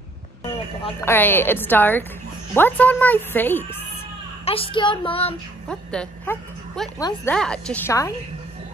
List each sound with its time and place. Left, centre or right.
0.4 s a sound: centre
1.0 s a woman's voice: centre
4.5 s a woman's voice: centre
5.7 s speech: centre